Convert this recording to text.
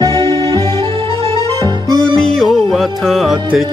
海を渡って。